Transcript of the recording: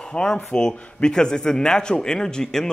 Harmful because it's a natural energy in the